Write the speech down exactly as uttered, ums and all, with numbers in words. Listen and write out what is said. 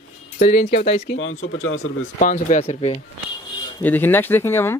Sir range क्या बताई इसकी? पाँच सौ पचास रुपये। पाँच सौ पचास रुपये। ये देखिए नेक्स्ट देखेंगे अब हम।